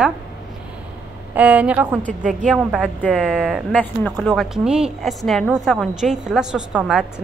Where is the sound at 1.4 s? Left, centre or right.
Centre.